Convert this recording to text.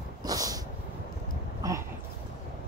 (no speech)